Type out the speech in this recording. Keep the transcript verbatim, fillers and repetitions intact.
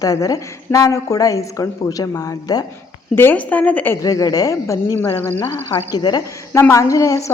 ಇದ್ದಾರೆ. ನಾನು ಕೂಡ ಈಸ್ಕೊಂಡು ಪೂಜೆ ಮಾಡಿದೆ. ದೇವಸ್ಥಾನದ ಎದುರುಗಡೆ ಬನ್ನಿ ಮರವನ್ನು ಹಾಕಿದ್ದಾರೆ. ನಮ್ಮ ಆಂಜನೇಯ.